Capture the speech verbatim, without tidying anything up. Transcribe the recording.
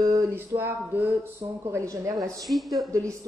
L'histoire de son coreligionnaire, la suite de l'histoire.